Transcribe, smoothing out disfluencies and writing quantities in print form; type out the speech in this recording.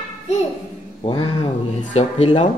This. Wow, it's your pillow.